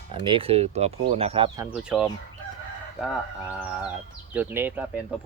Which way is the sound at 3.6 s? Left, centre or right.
Centre.